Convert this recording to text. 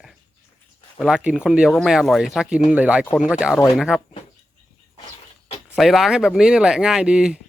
เวลากินคนเดียวก็ไม่อร่อย ถ้ากินหลาย ๆ คนก็จะอร่อยนะครับ ใส่รางให้แบบนี้นี่แหละง่ายดี